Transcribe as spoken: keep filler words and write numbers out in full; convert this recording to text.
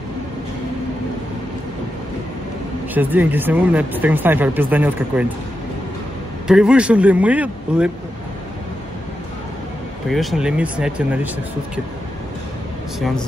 Сейчас деньги сниму, у меня стрим-снайпер пизданет какой-нибудь. Превышен лимит... Ли... Превышен лимит снятия наличных в сутки. Сеанс.